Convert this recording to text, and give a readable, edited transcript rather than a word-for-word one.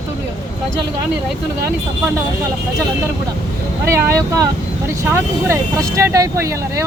ప్రజలు కానీ, రైతులు కానీ, సంపన్న వర్గాల ప్రజలందరూ కూడా మరి ఆ యొక్క మరి షాక్ గురై ఫ్రస్ట్రేట్ అయిపోయి ఇలా.